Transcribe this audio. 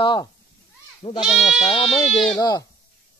Ó. Não dá pra mostrar, é a mãe dele, ó.